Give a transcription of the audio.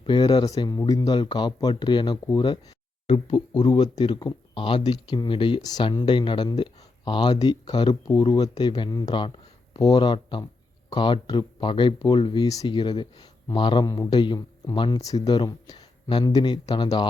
பேரரசை முடிந்தால் காப்பாற்று என கூற, கருப்பு உருவத்திற்கும் ஆதிக்கும் இடையே சண்டை நடந்து ஆதி கருப்பு உருவத்தை வென்றான். போராட்டம். காற்று பகைபோல் வீசுகிறது. மரம் உடையும். மண் சிதறும். நந்தினி தனது.